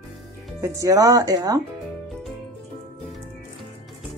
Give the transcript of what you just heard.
كتجي رائعة.